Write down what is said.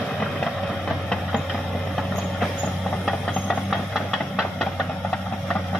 (no speech)